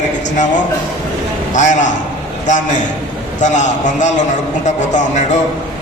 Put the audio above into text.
ఇచ్చినాము. ఆయన దాన్ని తన బంధాల్లో నడుపుకుంటా పోతా ఉన్నాడు.